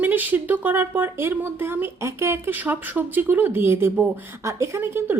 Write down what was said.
Minute সিদ্ধ করার পর এর মধ্যে আমি একে একে সব সবজিগুলো দিয়ে দেব। আর এখানে কিন্তু